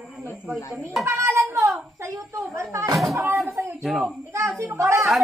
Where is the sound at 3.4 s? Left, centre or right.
Right.